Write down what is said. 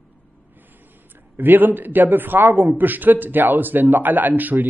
Während der Befragung bestritt der Ausländer alle Anschuldigungen.